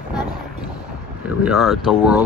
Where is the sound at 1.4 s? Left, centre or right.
Centre.